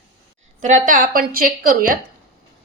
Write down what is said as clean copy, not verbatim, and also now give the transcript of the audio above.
तर आता आपण चेक करूयात.